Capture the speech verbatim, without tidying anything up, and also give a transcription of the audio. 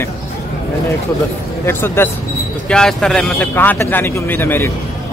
मैंने एक सौ दस। एक सौ दस। तो क्या स्तर है, मतलब कहाँ तक जाने की उम्मीद है मेरिट?